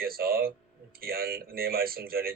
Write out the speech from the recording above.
귀한 은혜 말씀 전해.